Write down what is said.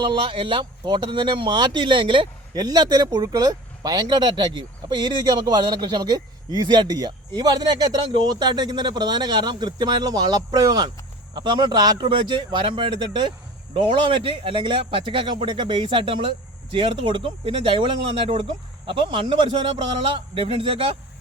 എല്ലാം തോട്ടത്തിൽ തന്നെ മാറ്റിയില്ലെങ്കിൽ എല്ലാത്തിലും പുഴുക്കൾ ഭയങ്കരമായിട്ട് അറ്റാക്ക് ചെയ്യും. അപ്പോൾ ഈ രീതിക്ക് നമുക്ക് വഴുതന കൃഷി നമുക്ക് ഈസി ആയിട്ട് ചെയ്യാം. ഈ വഴുതനയൊക്കെ എത്ര ഗ്രോത്ത് ആയിട്ട് നിൽക്കുന്നതിന്റെ പ്രധാന കാരണം കൃത്യമായിട്ടുള്ള വളപ്രയോഗമാണ്. അപ്പോൾ നമ്മൾ ട്രാക്ടർ ഉപയോഗിച്ച് വരമ്പെടുത്തിട്ട് ഡോളോമേറ്റ് അല്ലെങ്കിൽ പച്ചക്കപ്പൊടിയൊക്കെ ബേസായിട്ട് നമ്മൾ ചേർത്ത് കൊടുക്കും. പിന്നെ ജൈവവളങ്ങൾ നന്നായിട്ട് കൊടുക്കും. അപ്പം മണ്ണ് പരിശോധന പ്രകാരമുള്ള ഡെഫിഷ്യൻസിയൊക്കെ